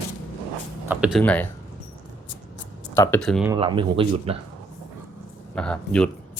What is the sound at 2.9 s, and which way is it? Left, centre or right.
Speech, centre.